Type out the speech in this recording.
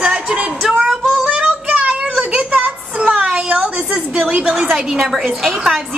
Such an adorable little guy. Look at that smile. This is Billy. Billy's ID number is A50.